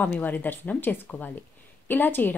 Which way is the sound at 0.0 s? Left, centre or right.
Left.